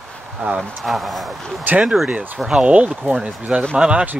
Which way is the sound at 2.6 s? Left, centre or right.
Right.